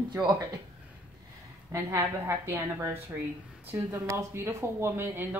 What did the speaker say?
Joy. And have a happy anniversary to the most beautiful woman in the